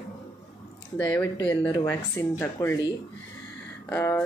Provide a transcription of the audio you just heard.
ದಯವಿಟ್ಟು ಎಲ್ಲರೂ ವ್ಯಾಕ್ಸಿನ್ ತಗೊಳ್ಳಿ.